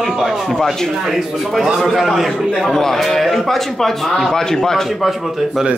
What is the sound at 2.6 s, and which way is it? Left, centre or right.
A man's voice, centre.